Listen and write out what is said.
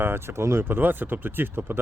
Чи планує подаватися, тобто ті, хто подав.